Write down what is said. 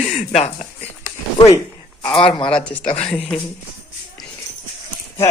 না, ওই আবার মারার চেষ্টা করে।